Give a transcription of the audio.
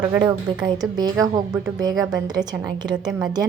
ಹೊರಗಡೆ ಹೋಗಬೇಕಾಯಿತು. ಬೇಗ ಹೋಗ್ಬಿಟ್ಟು ಬೇಗ ಬಂದರೆ ಚೆನ್ನಾಗಿರುತ್ತೆ. ಮಧ್ಯಾಹ್ನ.